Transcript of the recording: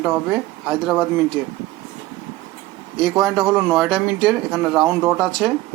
হবে হায়দ্রাবাদ মিন্টের। এই কয়েনটা হলো নয়ডা মিন্টের, এখানে রাউন্ড ডট আছে।